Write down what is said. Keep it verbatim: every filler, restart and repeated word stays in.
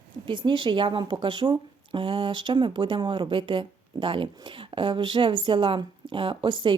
Пізніше я вам покажу, що ми будемо робити далі. Вже взяла ось цей.